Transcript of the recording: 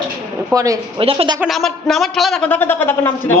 পরে ওই দেখো দেখো, নামার ঠেলা দেখো দেখো দেখো দেখো নামছে।